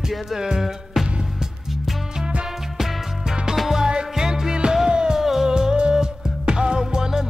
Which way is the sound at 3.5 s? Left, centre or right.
Centre.